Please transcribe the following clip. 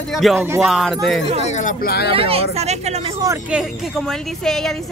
Dios guarde. Caiga la plaga mejor. ¿Sabes que lo mejor? Que como él dice, ella dice.